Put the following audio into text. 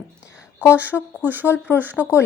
কশ্যপ কুশল প্রশ্ন করলেন।